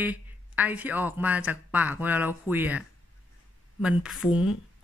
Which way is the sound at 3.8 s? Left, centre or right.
Centre.